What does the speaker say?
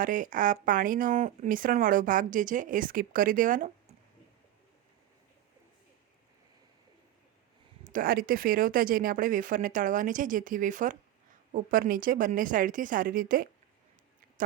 આ પાણીનો મિશ્રણવાળો ભાગ જે છે એ સ્કીપ કરી દેવાનો. તો આ રીતે ફેરવતા જઈને આપણે વેફરને તળવાની છે, જેથી વેફર ઉપર નીચે બંને સાઈડથી સારી રીતે.